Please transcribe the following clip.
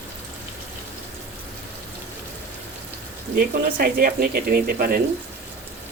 যে কোনো সাইজে আপনি কেটে নিতে পারেন।